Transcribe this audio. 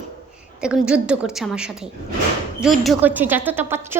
দেখুন যুদ্ধ করছে আমার সাথে, যুদ্ধ করছে যতটা পাচ্ছে।